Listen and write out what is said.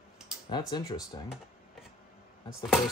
That's interesting. That's the first